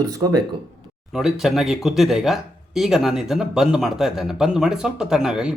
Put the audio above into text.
ಕುದಿಸ್ಕೋಬೇಕು. ನೋಡಿ, ಚೆನ್ನಾಗಿ ಕುದ್ದಿದೆ ಈಗ. ಈಗ ನಾನು ಇದನ್ನು ಬಂದ್ ಮಾಡ್ತಾ ಇದ್ದೇನೆ. ಬಂದ್ ಮಾಡಿ ಸ್ವಲ್ಪ ತಣ್ಣಗಾಗಿ.